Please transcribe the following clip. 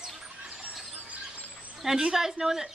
And do you guys know that